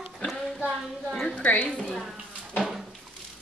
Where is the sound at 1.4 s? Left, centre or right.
Left.